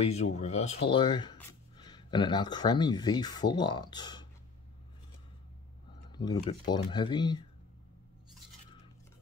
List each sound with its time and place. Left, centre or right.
0.0 s speech: centre
6.1 s speech: centre